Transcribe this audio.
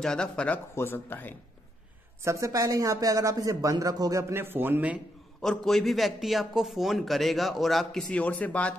ज़्यादा फर्क हो सकता है। सबसे पहले यहाँ पे अगर आप इसे बंद रखोगे अपने फ़ोन में और कोई भी व्यक्ति आपको फ़ोन करेगा और आप किसी और से बात